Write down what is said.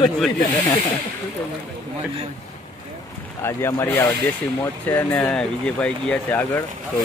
આજે અમારી આ દેશી મોજ છે અને વિજયભાઈ ગયા છે આગળ, તો.